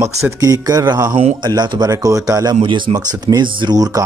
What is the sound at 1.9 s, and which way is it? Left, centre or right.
Speech, right.